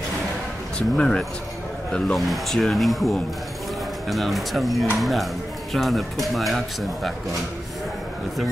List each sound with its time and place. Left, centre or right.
0.7 s speech: centre
2.1 s speech: centre